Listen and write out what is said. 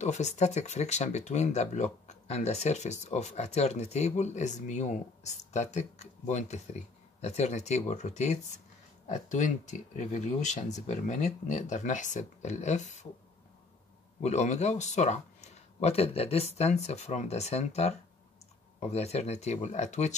Of static friction between the block and the surface of a turntable is mu static 0.3. The turntable rotates at 20 revolutions per minute. نقدر نحسب ال F والأوميجا والسرعة. What is the distance from the center of the turntable at which